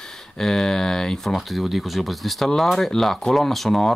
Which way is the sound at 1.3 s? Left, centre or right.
Centre.